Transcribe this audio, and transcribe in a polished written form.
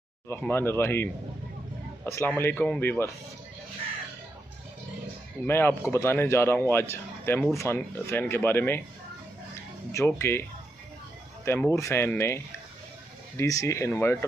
रहमान रहीम। अस्सलाम वालेकुम व्यूअर्स, मैं आपको बताने जा रहा हूँ आज तैमूर फ़ैन के बारे में, जो कि तैमूर फ़ैन ने डीसी इन्वर्टर।